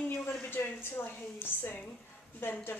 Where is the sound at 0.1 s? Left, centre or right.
Left.